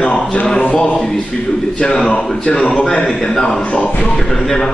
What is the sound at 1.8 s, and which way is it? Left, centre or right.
A man's voice, left.